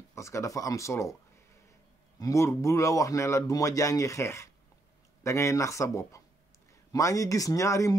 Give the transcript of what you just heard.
Parce que dafa am solo. Mbër bu la wax ne la duma jàngi xeex, da ngay nax sa bopp. Maa ngi gis ñaari.